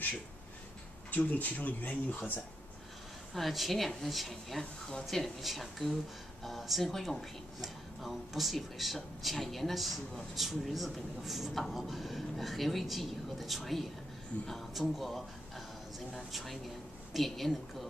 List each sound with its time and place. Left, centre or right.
1.1 s speech: left
3.3 s a woman's voice: centre